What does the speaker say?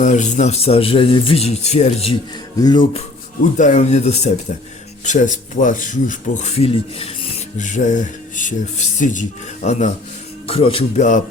Nasz znawca, że nie widzi, twierdzi lub udają niedostępne. Przez płacz już po chwili, że się wstydzi, a na kroczu biała.